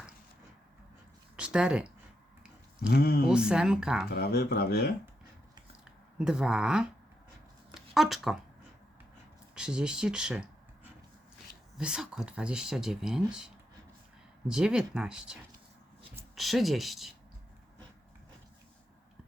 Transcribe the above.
4. Ósemka. Prawie, prawie. 2. Oczko. 33. Wysoko. 29. 19. 30.